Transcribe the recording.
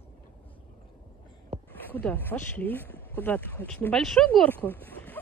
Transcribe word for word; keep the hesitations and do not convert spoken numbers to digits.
Куда? Пошли. Куда ты хочешь? На большую горку?